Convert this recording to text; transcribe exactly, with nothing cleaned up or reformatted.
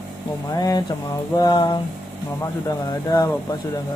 Mau main sama abang, mama sudah nggak ada, bapak sudah nggak.